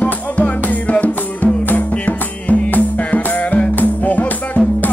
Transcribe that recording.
Abanira.